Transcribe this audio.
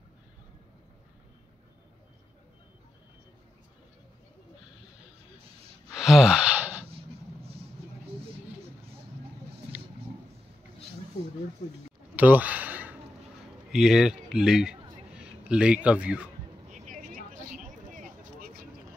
हाँ। तो ये है लेह का व्यू।